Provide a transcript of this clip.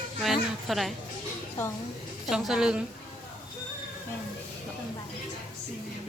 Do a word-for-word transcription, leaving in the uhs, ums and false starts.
แหวนเท่าไหร่ สอง สองสลึง แม่นสองบาท.